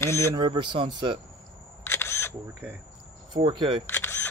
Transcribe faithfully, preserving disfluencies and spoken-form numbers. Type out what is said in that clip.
Indian River Sunset. four K. four K.